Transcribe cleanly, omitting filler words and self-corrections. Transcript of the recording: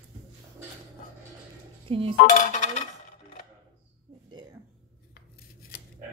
Can you see that, guys? Right there.